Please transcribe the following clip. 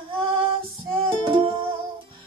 汗を。